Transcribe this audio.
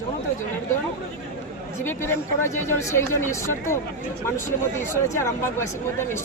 জনতা জনার্দন, জীবে প্রেম করা যে জন সেই জন ঈশ্বর। তো মানুষের মধ্যে ঈশ্বর আছে, আরামবাগবাসীর মধ্যে আমি।